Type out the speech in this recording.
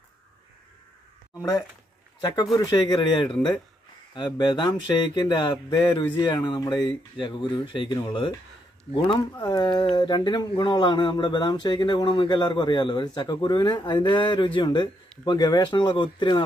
നമ്മുടെ ചക്കക്കുരു shake ready ആയിട്ടുണ്ട്. ബദാം ഷേക്കിന്റെ അതേ രുചിയാണ് നമ്മുടെ ഈ ചക്കക്കുരു ഷേക്കിനുള്ളത്. ഗുണം രണ്ടിനും ഗുണമുള്ളതാണ്. നമ്മുടെ ബദാം ഷേക്കിന്റെ ഗുണം നിങ്ങൾക്ക് എല്ലാവർക്കും അറിയാമല്ലോ. പക്ഷേ ചക്കക്കുരുവിന് അതിന്റെ രുചിയുണ്ട്. ഇപ്പം ഗവേഷണങ്ങളൊക്കെ ഒത്തിരി.